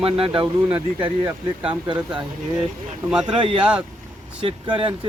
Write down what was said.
नियमांना डावलून अधिकारी आपले काम करत आहे, मात्र या शेतकऱ्यांचे.